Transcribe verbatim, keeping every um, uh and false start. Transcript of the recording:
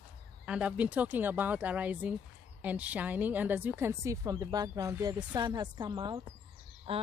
And I've been talking about arising and shining, and as you can see from the background there, the sun has come out.